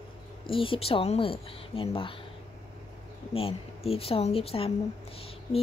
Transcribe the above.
22 มื้อแม่นบ่ แม่น 22 23 มี